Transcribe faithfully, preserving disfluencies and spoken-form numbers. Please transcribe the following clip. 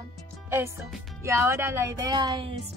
Eso. Y ahora la idea es